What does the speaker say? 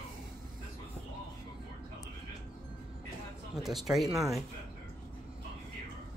With a straight line.